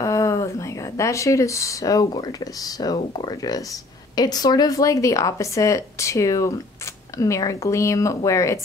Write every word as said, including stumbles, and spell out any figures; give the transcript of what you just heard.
Oh my god, that shade is so gorgeous, so gorgeous. It's sort of like the opposite to Mirror Gleam, where it's